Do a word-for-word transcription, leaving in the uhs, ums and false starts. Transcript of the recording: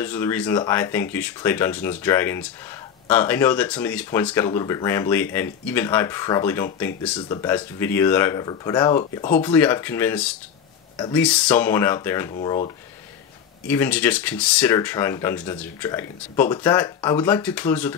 Those are the reasons that I think you should play Dungeons and Dragons. Uh, I know that some of these points got a little bit rambly, and even I probably don't think this is the best video that I've ever put out. Hopefully I've convinced at least someone out there in the world even to just consider trying Dungeons and Dragons. But with that, I would like to close with a